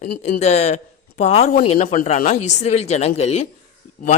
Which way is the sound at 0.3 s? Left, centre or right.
Left.